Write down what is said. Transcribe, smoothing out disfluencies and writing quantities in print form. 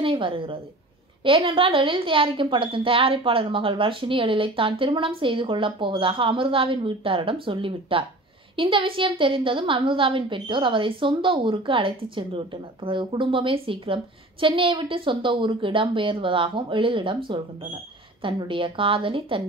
வருகிறது. ஏனென்றால் எழில் தயாரிக்கும் படத்தின் தயாரிப்பாளர் மகள் வர்ஷினி எழிலை தான் திருமணம் செய்து கொள்ளப் போவதாக அமிர்தாவின் வீட்டாரிடம் சொல்லிவிட்டார். இந்த விஷயம் தெரிந்ததும் அமிர்தாவின் பெற்றோர் அவரை சொந்த ஊருக்கு அழைத்துச் சென்று விட்டனர். பிறகு குடும்பமே சீக்கிரம் சென்னையை விட்டு சொந்த ஊருக்கு இடம்பெயர்வதாகவும் எழிலிடம் சொல்கின்றனர். தன்னுடைய காதலி தன்னை